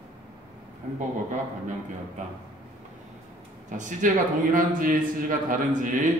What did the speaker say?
햄버거가 발명되었다. 자, 시제가 동일한지 시제가 다른지.